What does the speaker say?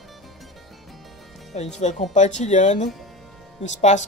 A gente vai compartilhando o espaço.